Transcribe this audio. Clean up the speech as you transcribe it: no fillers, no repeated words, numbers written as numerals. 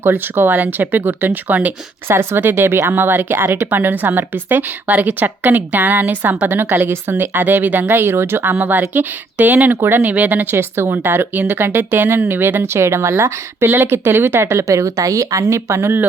కొలుచుకోవాలని చెప్పి గుర్తుంచుకోండి. సరస్వతీదేవి అమ్మవారికి అరటి పండును సమర్పిస్తే వారికి చక్కని జ్ఞానాన్ని, సంపదను కలిగిస్తుంది. అదేవిధంగా ఈరోజు అమ్మవారికి తేనెను కూడా నివేదన చేస్తూ ఉంటారు. ఎందుకంటే తేనెను నివేదన చేయడం వల్ల పిల్లలకి తెలివితేటలు పెరుగుతాయి, అన్ని పనుల్లో.